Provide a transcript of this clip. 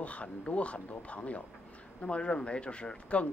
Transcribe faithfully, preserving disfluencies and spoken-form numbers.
很多很多朋友，那么认为就是更。